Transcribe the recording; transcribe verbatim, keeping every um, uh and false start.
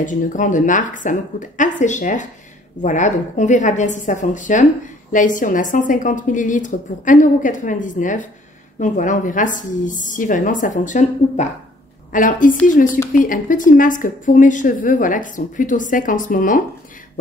D'une grande marque, ça me coûte assez cher. Voilà, donc on verra bien si ça fonctionne. Là, ici, on a cent cinquante millilitres pour un euro quatre-vingt-dix-neuf. Donc voilà, on verra si, si vraiment ça fonctionne ou pas. Alors ici, je me suis pris un petit masque pour mes cheveux, voilà, qui sont plutôt secs en ce moment.